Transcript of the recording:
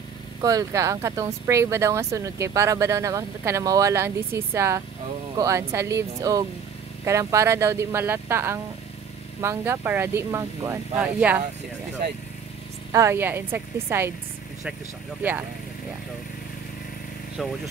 Kol ka ang katong spray ba daw nga sunod kay para ba daw na kana mawala ang disease sa kuan sa leaves og kanang para daw di malata ang mangga para di magkuan. Yeah. Para sa insecticide. Ah, yeah, insecticides. Insecticide. Okay. Yeah. So we'll just